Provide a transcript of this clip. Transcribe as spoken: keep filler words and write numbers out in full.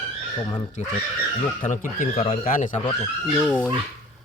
ต้มให้มันจืดเสร็จลูกทำน้ำจิ้มจิ้มก็อร่อยเหมือนกันในสามรสเนี่ย โอ้ย